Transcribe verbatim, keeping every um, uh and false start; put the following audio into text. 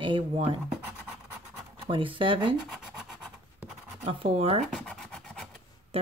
A one. twenty-seven, a four,